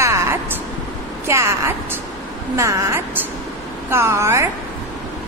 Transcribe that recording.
Cat, cat, mat, car.